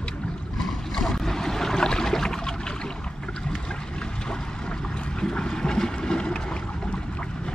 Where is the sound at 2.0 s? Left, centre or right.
Centre.